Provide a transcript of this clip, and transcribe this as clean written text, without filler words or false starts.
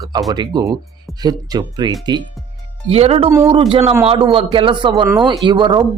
ಅವರಿಗೂ ಹೆಚ್ಚು ಪ್ರೀತಿ. ಎರಡು ಮೂರು ಜನ ಮಾಡುವ ಕೆಲಸವನ್ನು ಇವರೊಬ್ಬ.